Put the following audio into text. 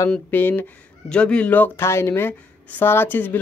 Pin जो भी lock था इनमें सारा चीज़।